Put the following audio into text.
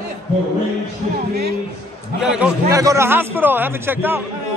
You gotta go to the hospital and have it checked out.